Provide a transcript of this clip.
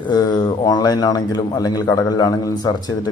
ഓൺലൈനിലാണെങ്കിലും അല്ലെങ്കിൽ കടകളിലാണെങ്കിലും സെർച്ച് ചെയ്തിട്ട്.